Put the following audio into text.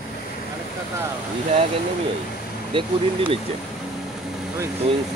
އަނެއް ކަތާ. ވިހައިގެން މިއައީ. ދެ ކުދިން ލިބިއްޖެ. ޓްވިންސް. ޓްވިންސް.